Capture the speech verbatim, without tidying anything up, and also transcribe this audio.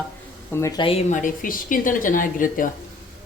ಒಮ್ಮೆ ಟ್ರೈ ಮಾಡಿ, ಫಿಶ್ಗಿಂತಲೂ ಚೆನ್ನಾಗಿರುತ್ತೆ.